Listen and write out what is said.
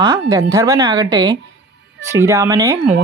ആ ഗന്ധർവനാകട്ടെ ശ്രീരാമനെ